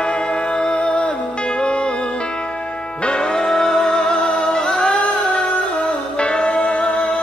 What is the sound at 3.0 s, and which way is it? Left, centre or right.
Music, left.